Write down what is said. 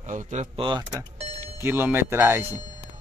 A outra porta, quilometragem.